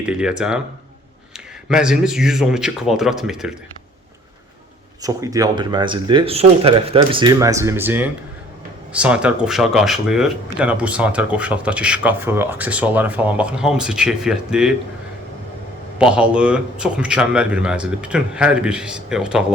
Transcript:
Eləyəcəm. Mənzilimiz 112 kvadrat metrdir. Çox ideal bir mənzildir. Sol tərəfdə bizi mənzilimizin sanitar qovşağı qarşılayır. Bir dənə bu sanitar qovşaqdakı şkafı, aksesuarları falan baxın, hamısı keyfiyyətli, bahalı, çox mükəmməl bir mənzildir. Bütün hər bir otaqları.